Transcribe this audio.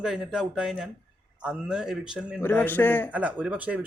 കഴിഞ്ഞിട്ട് ഔട്ടായി ഞാൻ. അന്ന് എവിക്ഷൻ ഒരുപക്ഷേ അല്ല, ഒരു പക്ഷേ.